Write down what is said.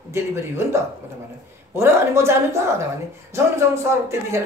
Delivery हो नि त भनेर भन्यो। हो र, अनि म जानु त भनेर भने, जानु जाउँ सर। त्यतिखेर।